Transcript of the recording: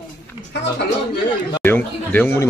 하나 달라고 그래. 내용물이.